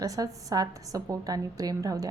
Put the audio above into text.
तसाच साथ, सपोर्ट आणि प्रेम राहू द्या.